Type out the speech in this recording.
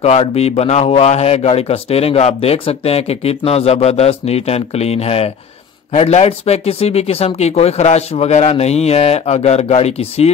Card भी बना हुआ है। गाड़ी का स्टीयरिंग आप देख सकते हैं कि कितना ज़बरदस्त neat and clean है। हेडलाइट्स पे किसी भी किस्म की कोई खराश वगैरह नहीं है। अगर गाड़ी की सीट